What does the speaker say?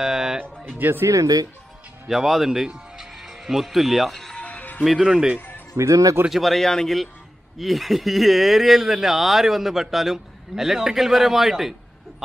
ജസീലുണ്ട്, ജവാദുണ്ട്, മുത്തുല്യ, മിഥുനുണ്ട്. മിഥുനെ കുറിച്ച് പറയുകയാണെങ്കിൽ ഈ ഏരിയയിൽ തന്നെ ആര് വന്ന് പെട്ടാലും ഇലക്ട്രിക്കൽ പരമായിട്ട്.